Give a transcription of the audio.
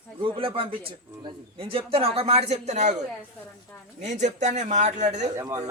Group లో పంపించు. నేను చెప్తాను, ఒక మాట చెప్తాను ఆగు. నేను చెప్తాను, నేను మాట్లాడదు.